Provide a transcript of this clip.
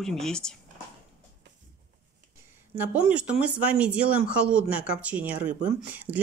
Будем есть. Напомню, что мы с вами делаем холодное копчение рыбы. Для